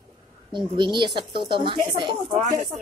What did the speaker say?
Minggu wingi ya Sabtu to, Mak. Dek Setu, dek.